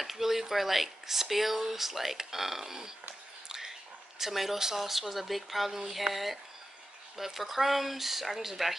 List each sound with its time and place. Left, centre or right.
0.0 s speech: centre
3.4 s a sound: centre
4.2 s speech: centre